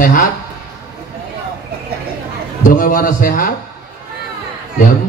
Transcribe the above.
Sehat? Donge waras sehat? Ya.